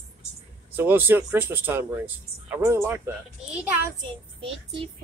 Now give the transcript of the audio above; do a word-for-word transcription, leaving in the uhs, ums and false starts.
So we'll see what Christmas time brings. I really like that. Three thousand fifty.